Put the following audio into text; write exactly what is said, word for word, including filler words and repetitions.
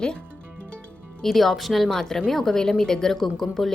ఇది ఆప్షనల్ మాత్రమే. ఒకవేళ మీ దగ్గర కుంకుమ పువ్వు.